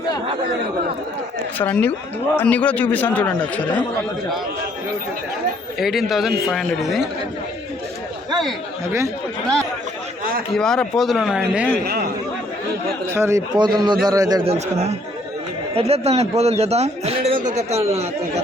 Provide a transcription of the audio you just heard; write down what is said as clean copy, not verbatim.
Sir అన్నీ కూడా చూపిస్తాను చూడండి ఒకసారి. 18,500 ఇది. ఓకే, ఈ వార పోతులు ఉన్నాయండి. సార్ ఈ పోతుల ధర అయితే తెలుసుకుందాం. ఎట్లా చెప్తాను పోతుల జత? 12,000తో చెప్తాను.